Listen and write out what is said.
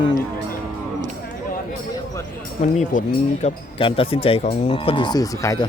มันมีผลกับการตัดสินใจของคนที่ซื้อสิขายตัว